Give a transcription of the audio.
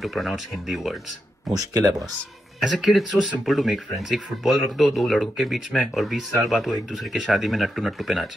To pronounce Hindi words. मुश्किल है boss. As a kid, it's so simple to make friends. एक football रख दो दो लड़कों के बीच में और 20 साल बाद वो एक दूसरे के शादी में नट्टू नट्टू पे नाचे।